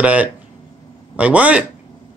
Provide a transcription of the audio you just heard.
That. Like, what?